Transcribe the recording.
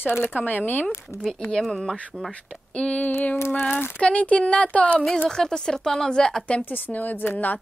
לכמה ימים, ויהיה ממש ממש טעים. קניתי נאטו, מי זוכר את הסרטון הזה? אתם תשנאו את זה.